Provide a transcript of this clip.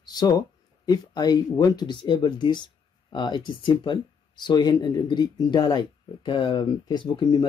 So if I want to disable this, it is simple. So ይሄን እንግዲህ እንዳላይ ከፌስቡክ የሚመጣ።